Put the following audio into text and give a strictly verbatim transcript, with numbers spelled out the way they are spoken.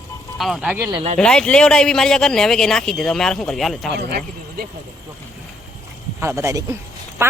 આનો ઢાંકી એટલે લાઈટ. લાઈટ લેવડાવી મારી આગળ ને હવે કઈ નાખી દે તો મારે શું કરવી? હાલે, જવા દે. નાખી દીધું, દેખાય છે. હાલો, બતાવી દે.